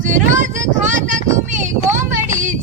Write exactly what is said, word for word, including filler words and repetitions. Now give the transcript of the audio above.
रोज खाता तुम्ही कोंबडी.